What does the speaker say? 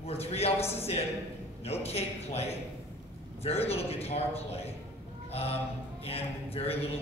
We're three Elvises in, no cake play, very little guitar play, and very little